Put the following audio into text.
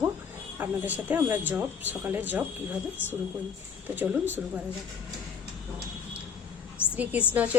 আপনাদের সাথে আমরা জব, সকালের জব কীভাবে শুরু করি। তো চলুন শুরু করা যাক। শ্রীকৃষ্ণ।